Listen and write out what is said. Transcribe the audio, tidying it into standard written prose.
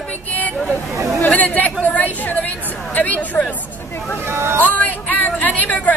Begin with a declaration of interest. I am an immigrant.